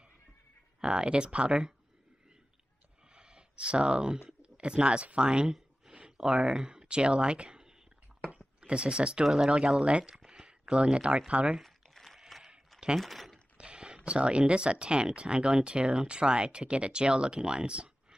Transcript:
It is powder, so it's not as fine or gel-like. This is a Stuart Little yellow lead, glow-in-the-dark powder. Okay, so in this attempt, I'm going to try to get the gel-looking ones.